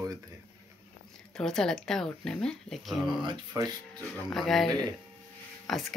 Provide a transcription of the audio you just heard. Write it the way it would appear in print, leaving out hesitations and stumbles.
हुए थे। थोड़ा सा लगता है उठने में, लेकिन हाँ, आज फर्स्ट रमजान अगर।